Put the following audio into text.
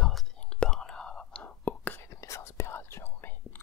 Par-ci, une par-là, au gré de mes inspirations, mais.